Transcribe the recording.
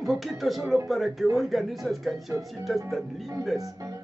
Un poquito solo para que oigan esas cancioncitas tan lindas.